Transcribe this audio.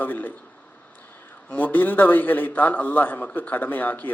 இல்லை. முடிந்தவைகளைத்தான் அல்லாஹ் எமக்கு கடமையாக்கி.